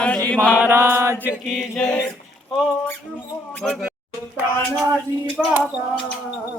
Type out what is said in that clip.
जी महाराज की जय. ओम नमो भगवते तानाजी बाबा.